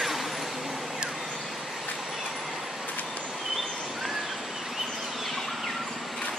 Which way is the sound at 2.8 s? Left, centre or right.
Left.